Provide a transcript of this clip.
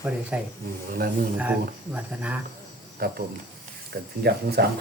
พอได้ใช้ เบิ่งลายมือหลวงปู่ วาสนา ครับผม ก็ถึงย้ำถึงสาม